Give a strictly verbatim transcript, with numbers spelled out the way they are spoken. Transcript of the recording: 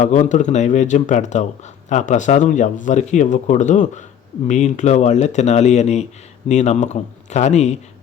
భగవంతుడికి నైవేద్యం పెడతావు. ఆ ప్రసాదం ఎవ్వరికీ ఇవ్వకూడదు, మీ ఇంట్లో వాళ్ళే తినాలి అని నీ నమ్మకం. కానీ.